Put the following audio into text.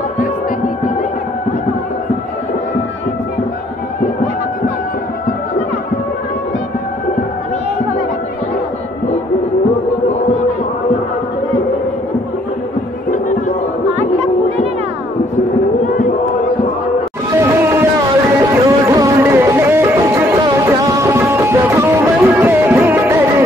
আমি এইভাবে রাখি। কানটা খুলে নে না।